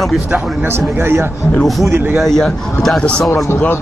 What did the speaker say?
بيفتحوا للناس اللي جاية، الوفود اللي جاية بتاعه الثورة المضادة.